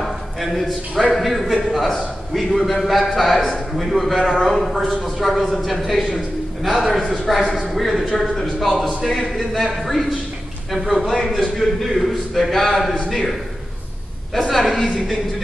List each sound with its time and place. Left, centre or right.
0.0 s a sound: centre
1.2 s a man's voice: centre
4.2 s a man's voice: centre
4.5 s a man's voice: centre
14.5 s a man's voice: centre